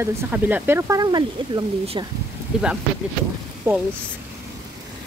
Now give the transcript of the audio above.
Doon sa kabila. Pero parang maliit lang din siya. Diba ang cute nito? Falls.